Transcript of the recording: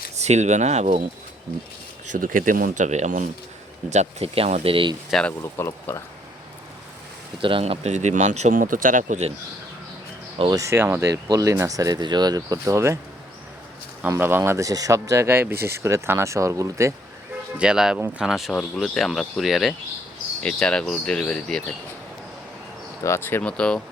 ছিলবে না এবং শুধু খেতে মন চাবে এমন জাত থেকে আমাদের এই চারাগুলো কলপ করা। সুতরাং আপনি যদি মানসম্মত চারা খোঁজেন, অবশ্যই আমাদের পল্লী নার্সারিতে যোগাযোগ করতে হবে। আমরা বাংলাদেশের সব জায়গায়, বিশেষ করে থানা শহরগুলোতে, জেলা এবং থানা শহরগুলোতে আমরা কুরিয়ারে এই চারাগুলো ডেলিভারি দিয়ে থাকি। তো আজকের মতো।